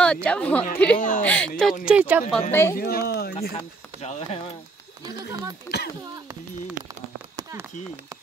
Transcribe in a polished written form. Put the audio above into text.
Tsab pom twb, tso tseg tsab pom teb.